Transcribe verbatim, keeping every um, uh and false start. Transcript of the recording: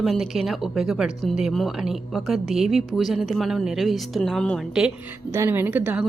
మందికైనా ఉపయోగపడుతుందేమో అని. ఒక దేవి పూజ అనేది మనం నిర్వహిస్తున్నాము అంటే దాని వెనుక దాగు.